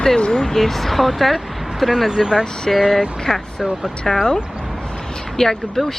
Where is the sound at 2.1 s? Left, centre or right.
Centre.